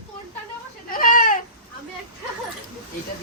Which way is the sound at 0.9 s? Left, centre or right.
Left.